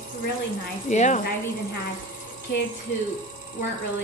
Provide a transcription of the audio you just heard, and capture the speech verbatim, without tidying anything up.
Really nice Yeah. things. I've even had kids who weren't really